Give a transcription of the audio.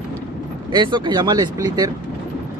Esto que llama el splitter.